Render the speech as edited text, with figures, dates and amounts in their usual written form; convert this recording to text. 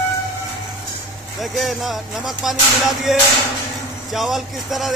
देखिए नमक पानी मिला दिए, चावल किस तरह।